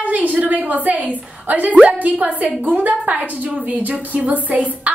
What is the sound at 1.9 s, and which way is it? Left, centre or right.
A woman's voice, right.